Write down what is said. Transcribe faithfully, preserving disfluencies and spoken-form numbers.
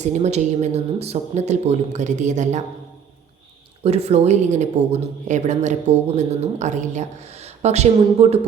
Cinema ചെയ്യുമെന്നൊന്നും സ്വപ്നത്തിൽ പോലും കരുതിയതല്ല. ഒരു ഫ്ലോയിലിങ്ങനെ പോകുന്നു. എവിടം വരെ പോകുമെന്നൊന്നും അറിയില്ല. പക്ഷേ മുൻപോട്ട്.